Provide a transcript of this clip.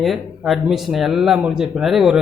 Admission எல்லாம் முடிஞ்ச பின்னாடி ஒரு.